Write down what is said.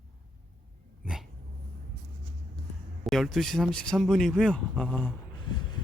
네. 12시 33분이고요.